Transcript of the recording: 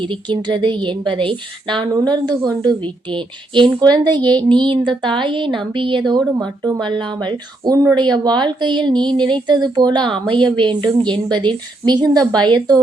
இருக்கின்றது என்பதை நான் உணர்ந்து கொண்டு விட்டேன். என் குழந்தையே, நீ இந்த தாயை நம்பியதோடு மட்டுமல்லாமல் உன்னுடைய வாழ்க்கையில் நீ நினைத்தது போல அமைய வேண்டும் என்பதில் மிகுந்த பயத்தோடு.